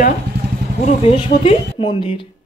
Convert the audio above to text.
গুরু বৃহস্পতি মন্দির।